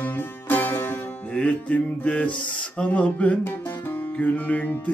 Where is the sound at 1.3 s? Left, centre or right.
Centre.